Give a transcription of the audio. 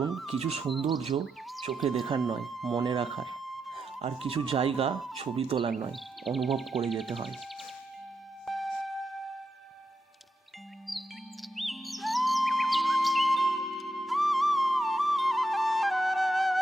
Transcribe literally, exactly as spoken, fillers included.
কিছু সৌন্দর্য চোখে দেখার নয়, মনে রাখার। আর কিছু জায়গা ছবি তোলার নয়, অনুভব করে যেতে হয়।